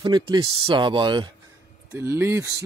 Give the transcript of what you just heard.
Definitely Sabal. The leaves